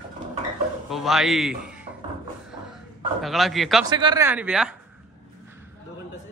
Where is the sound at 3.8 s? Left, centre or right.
Centre.